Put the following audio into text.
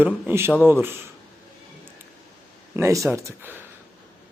İnşallah olur. Neyse artık.